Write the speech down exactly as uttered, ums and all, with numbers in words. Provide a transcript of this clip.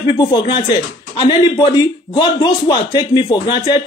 People for granted. And anybody, God, those who are take me for granted.